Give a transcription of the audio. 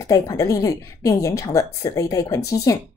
贷款的利率，并延长了此类贷款期限。